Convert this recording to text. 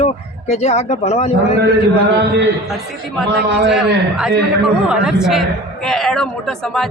કે જે આગળ ભણવાની હોય કે જે હરસિદ્ધિ માતા કી જય. આજ મને બહુ હરખ છે કે એડો મોટો સમાજ.